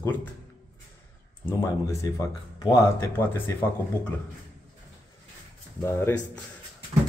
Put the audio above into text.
Scurt. Nu mai am unde să-i fac. Poate să-i fac o buclă. Dar în rest.